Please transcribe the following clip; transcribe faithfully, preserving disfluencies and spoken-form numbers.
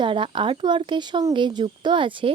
যারা আর্ট ওয়ার্কের সঙ্গে যুক্ত আছে।